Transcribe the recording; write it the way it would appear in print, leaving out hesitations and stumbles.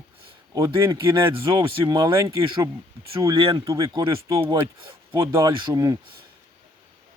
Один кінець зовсім маленький, щоб цю ленту використовувати в подальшому.